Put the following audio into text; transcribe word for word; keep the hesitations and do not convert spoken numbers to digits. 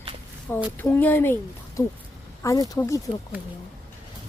어, 독열매입니다. 독. 안에 독이 들었거든요.